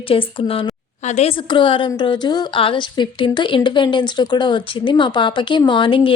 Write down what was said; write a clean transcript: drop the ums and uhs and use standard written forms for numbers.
చేసుకున్నాను. అదే శుక్రవారం రోజు August 15 independence day కూడా వచ్చింది. మా పాపకి మార్నింగ్.